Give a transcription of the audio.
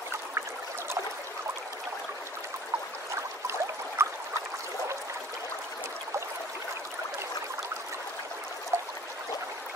(no speech)